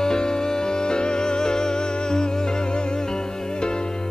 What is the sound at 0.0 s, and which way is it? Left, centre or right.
Music, centre.